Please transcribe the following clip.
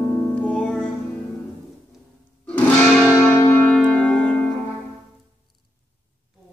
4, 4.